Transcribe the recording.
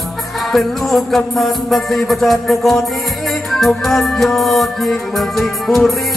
เป็นลูกกำนันบัญชีประจันเมื่อก่อนนี้ผมนั้นยอดยิ่งเมืองสิงห์บุรี